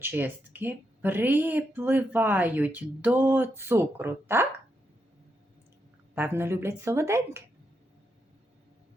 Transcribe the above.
Чистки припливають до цукру, так? Певно, люблять солоденьке.